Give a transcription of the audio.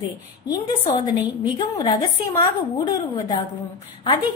இந்த சோதனை மிகவும் ரகசியமாக ஊடுருவுவதாகவும் அதிக